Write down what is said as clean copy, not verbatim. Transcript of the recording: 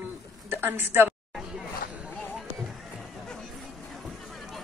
Ens.